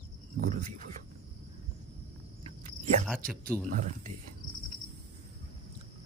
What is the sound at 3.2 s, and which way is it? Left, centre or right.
Speech, centre.